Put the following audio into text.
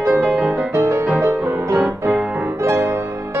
(no speech)